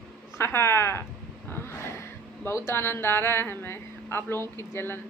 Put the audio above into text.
बहुत आनंद आ रहा है हमें आप लोगों की जलन।